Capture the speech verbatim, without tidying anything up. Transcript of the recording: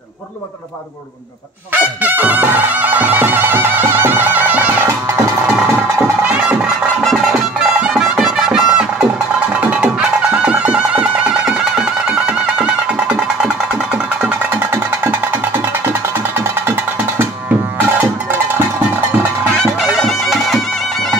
ಪೊರ್ಲು ಮಾತ್ರ ಪಾದುಕೊಡು.